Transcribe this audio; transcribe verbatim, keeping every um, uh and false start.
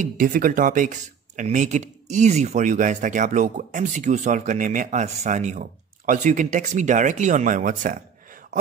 Difficult topics and make it easy for you guys, ताकि आप लोगों को M C Q solve करने में आसानी हो। Also, you can text me directly on my WhatsApp.